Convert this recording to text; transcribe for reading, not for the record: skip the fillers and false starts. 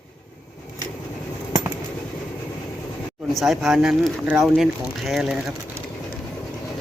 ส่วนสายพานนั้นเราเน้นของแท้เลยนะครับ